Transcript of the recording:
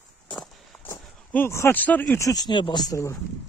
Bu xaçlar 3-3 niyə bastırılır?